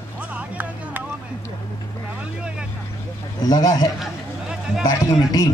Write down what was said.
लगा है बैटिंग में टीम।